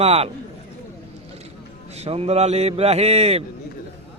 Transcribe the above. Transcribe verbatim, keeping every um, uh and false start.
মাল সুন্দর আলী ইব্রাহিম।